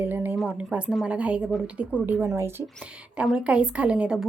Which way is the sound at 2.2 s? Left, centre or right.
Right.